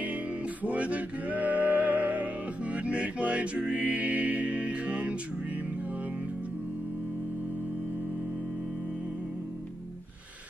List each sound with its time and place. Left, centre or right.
0.7 s music: right